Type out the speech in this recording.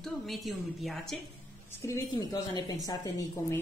Metti un mi piace, scrivetemi cosa ne pensate nei commenti.